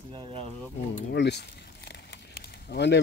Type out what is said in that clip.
Well, I want them.